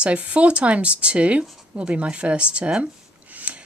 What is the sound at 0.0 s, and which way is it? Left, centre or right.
Speech, right.